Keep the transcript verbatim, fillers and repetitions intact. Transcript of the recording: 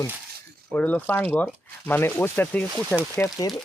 ওটা হলো চাঙ্গর, মানে ওইটার থেকে কুশাল ক্ষেতের।